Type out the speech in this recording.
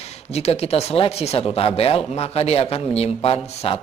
Jika kita seleksi satu tabel, maka dia akan menyimpan satu.